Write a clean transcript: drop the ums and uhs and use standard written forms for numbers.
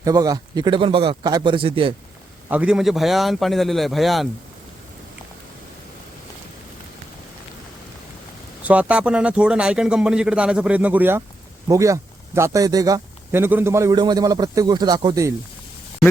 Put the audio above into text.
हे बघा, इकडे पण बघा काय परिस्थिती आहे. अगदी म्हणजे भयान पाणी झालेलं आहे, भयान. सो आता आपण ना थोडं नायकन कंपनीच्या इकडे जाण्याचा प्रयत्न करूया, बघूया जाता येते का, जेणेकरून तुम्हाला व्हिडिओमध्ये मला प्रत्येक गोष्ट दाखवता येईल.